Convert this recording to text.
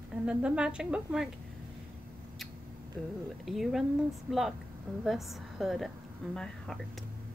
And then the matching bookmark. Ooh, you run this block, this hood, my heart.